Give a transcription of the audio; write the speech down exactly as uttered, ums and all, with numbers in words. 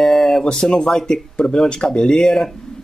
É, você não vai ter problema de cabeleira.